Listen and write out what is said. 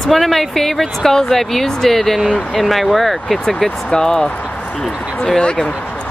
It's one of my favorite skulls. I've used it in my work. It's a good skull. It's a really good one.